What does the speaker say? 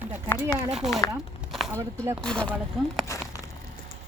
இந்த கரியால் போகலாம். அவடத்தில் கூட வழக்கம்.